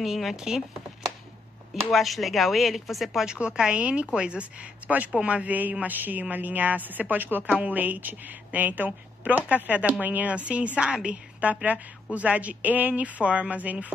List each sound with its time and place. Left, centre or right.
0.0 s speech: centre
1.9 s speech: centre
3.3 s a woman's voice: centre